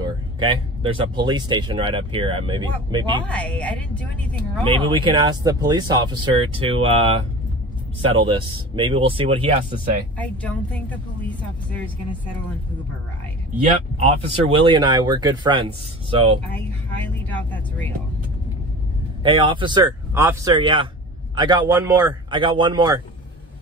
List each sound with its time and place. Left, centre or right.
0.0 s speech: centre
3.3 s speech: centre
4.6 s speech: centre
10.1 s speech: centre
13.9 s speech: centre
16.5 s speech: centre
19.2 s speech: centre